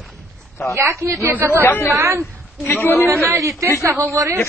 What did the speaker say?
Так. Як ні, я казав, пан у каналі Тиса говорив,